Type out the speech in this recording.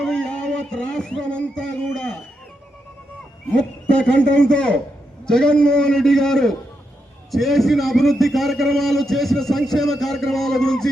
యావత్ రాష్ట్రమంతా కూడా ముక్త కంఠంతో జగన్మోహన్ రెడ్డి గారు చేసిన అభివృద్ధి కార్యక్రమాలు, చేసిన సంక్షేమ కార్యక్రమాల గురించి.